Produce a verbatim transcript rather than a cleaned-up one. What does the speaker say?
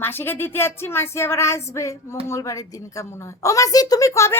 মাসিকে দিতে যাচ্ছি, মাসি আবার আসবে মঙ্গলবারের দিন কেমন হয়। ও মাসি, তুমি কবে?